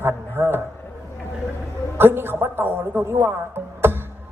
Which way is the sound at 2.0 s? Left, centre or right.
Right.